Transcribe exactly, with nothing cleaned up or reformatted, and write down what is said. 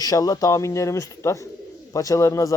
İnşallah tahminlerimiz tutar. Paçalarına